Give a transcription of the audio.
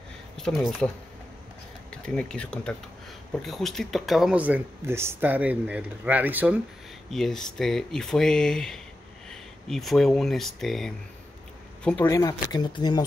Esto me gustó, que tiene aquí su contacto, porque justito acabamos de estar en el Radisson y fue un problema porque no teníamos.